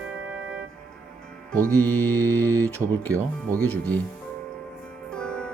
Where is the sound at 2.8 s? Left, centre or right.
Centre.